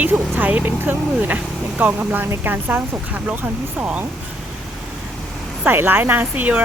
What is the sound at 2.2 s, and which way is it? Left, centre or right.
Speech, right.